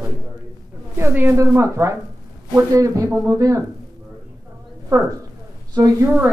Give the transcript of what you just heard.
Yeah, the end of the month, right? What day do people move in? First. So you're